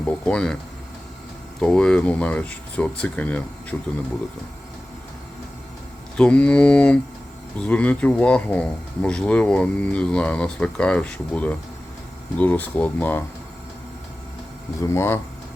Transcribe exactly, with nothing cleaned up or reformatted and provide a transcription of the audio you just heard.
Балконі, то ви, ну, навіть цього цикання чути не будете. Тому зверніть увагу, можливо, не знаю, нас лякає, що буде дуже складна зима.